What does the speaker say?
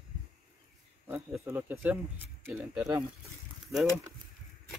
Eso es lo que hacemos y la enterramos. Luego.